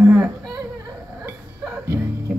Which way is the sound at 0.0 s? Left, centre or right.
Right.